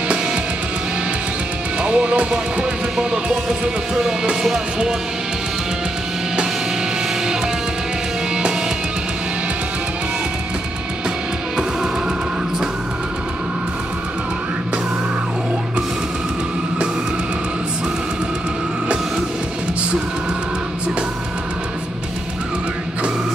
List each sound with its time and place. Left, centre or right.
1.8 s speech: right